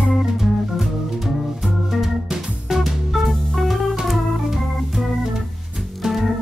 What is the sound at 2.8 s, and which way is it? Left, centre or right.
Music, centre.